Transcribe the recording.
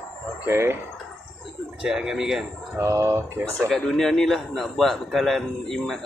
Itu kepercayaan kami kan. Masa kat dunia ni lah nak buat bekalan iman.